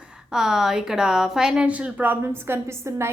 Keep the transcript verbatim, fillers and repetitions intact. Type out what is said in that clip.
ఇక్కడ financial problems కనిపిస్తున్నాయి.